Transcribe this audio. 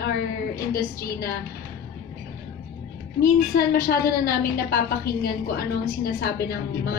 Our industry na minsan masyado na naming napapakinggan kung ano ang sinasabi ng mga